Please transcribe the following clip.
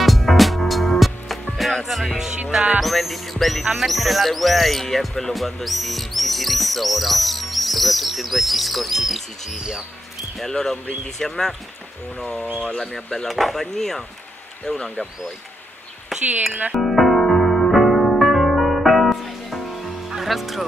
Io non sono riuscita uno dei momenti più belli di tutto the way è quello quando ci si ristora, soprattutto in questi scorci di Sicilia. E allora un brindisi a me, uno alla mia bella compagnia e uno anche a voi. Cin. Tra l'altro.